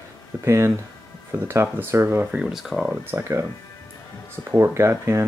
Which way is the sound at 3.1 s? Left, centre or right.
Right.